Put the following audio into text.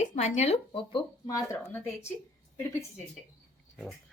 മഞ്ഞളും ഉപ്പും മാത്രം ഒന്ന് തേച്ച് പിടിപ്പിച്ചിട്ടുണ്ട്.